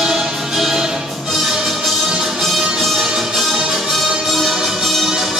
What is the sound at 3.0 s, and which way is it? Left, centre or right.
Music, centre.